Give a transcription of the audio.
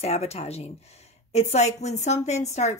Sabotaging. It's like when something starts